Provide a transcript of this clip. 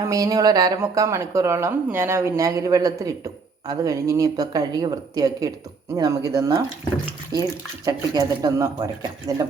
ആ മീനുകൾ ഒരു അരമുക്കാൽ മണിക്കൂറോളം ഞാൻ ആ വിനാഗിരി വെള്ളത്തിലിട്ടു. അത് കഴിഞ്ഞ് ഇനിയിപ്പോൾ കഴുകി വൃത്തിയാക്കി എടുത്തു. ഇനി നമുക്കിതൊന്ന് ഈ ചട്ടിക്കകത്തിട്ടൊന്ന് ഉരയ്ക്കാം. ഇതിന്റെ.